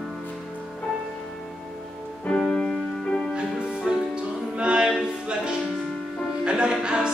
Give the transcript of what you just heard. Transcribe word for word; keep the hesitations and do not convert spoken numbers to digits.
I reflect on my reflection, and I ask.